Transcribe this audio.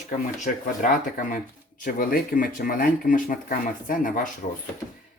Чи квадратиками, чи великими, чи маленькими шматками, все на ваш розсуд.